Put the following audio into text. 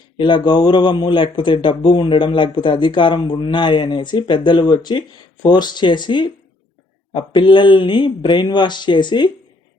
ఇలా గౌరవము లేకపోతే డబ్బు ఉండడం లేకపోతే అధికారం ఉన్నాయి అనేసి పెద్దలు వచ్చి ఫోర్స్ చేసి ఆ పిల్లల్ని బ్రెయిన్ వాష్ చేసి.